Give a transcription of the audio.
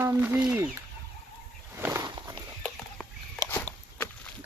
जी।